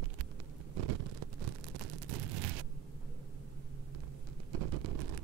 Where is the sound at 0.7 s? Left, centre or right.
Right.